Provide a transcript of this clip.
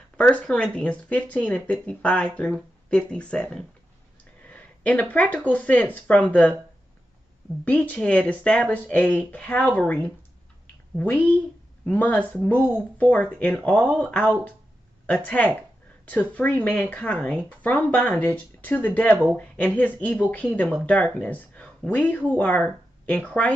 1 Corinthians 15 and 55 through 57. In the practical sense, from the beachhead established a Calvary, we must move forth in all out attack to free mankind from bondage to the devil and his evil kingdom of darkness. We who are in Christ.